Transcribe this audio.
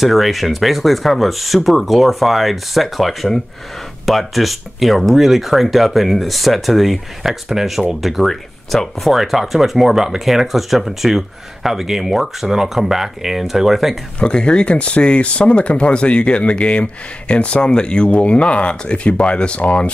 Considerations. Basically, it's kind of a super glorified set collection, but just, you know, really cranked up and set to the exponential degree. So before I talk too much more about mechanics, let's jump into how the game works, and then I'll come back and tell you what I think. Okay, here you can see some of the components that you get in the game and some that you will not if you buy this on